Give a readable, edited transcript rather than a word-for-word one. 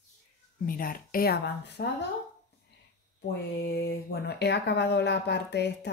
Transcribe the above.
Mirar, he avanzado. Pues bueno, he acabado la parte esta.